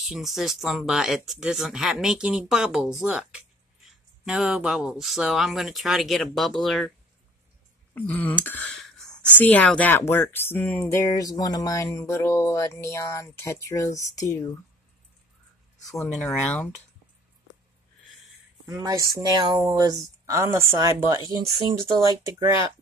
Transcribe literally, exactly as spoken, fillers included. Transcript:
System, but it doesn't have, make any bubbles. Look. No bubbles. So I'm gonna try to get a bubbler. Mm. See how that works. And there's one of my little uh, neon tetras too, swimming around. And my snail was on the side, but he seems to like the gra-